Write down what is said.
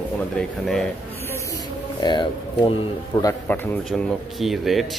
ওনাদের এখানে কোন প্রোডাক্ট পাঠানোর জন্য কি রেট।